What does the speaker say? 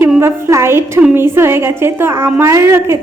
কিংবা flight miss হয়ে গেছে। তো আমার